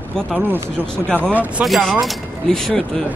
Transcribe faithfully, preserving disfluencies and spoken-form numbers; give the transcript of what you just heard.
Pantalon, c'est genre cent quarante. cent quarante. Les shirts, euh,